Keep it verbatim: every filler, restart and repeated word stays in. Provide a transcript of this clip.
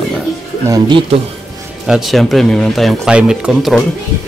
Na nandito. At syempre, meron tayong climate control.